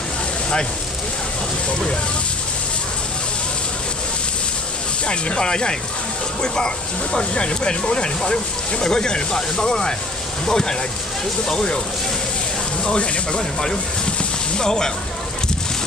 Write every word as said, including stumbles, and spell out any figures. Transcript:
来，宝贝来，现在两百来，现在一百，一百是啥？两百，两百块，两百两，两百块钱，两百，两百块来，两百块钱来，这这宝贝哦，两百块钱，两百块，两百两，两百块啊。